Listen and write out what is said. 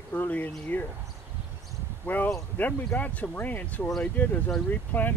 early in the year. Well, then we got some rain, so what I did is I replanted.